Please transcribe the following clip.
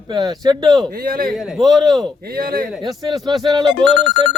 Shed, bore, ఎస్సీల శ్మశానంలో bore, shed.